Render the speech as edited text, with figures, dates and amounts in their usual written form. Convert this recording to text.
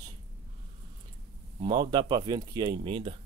Mal dá pra ver onde que é a emenda.